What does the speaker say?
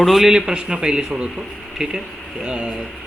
सोडवलेले प्रश्न पहिले सोडवतो, ठीक आहे.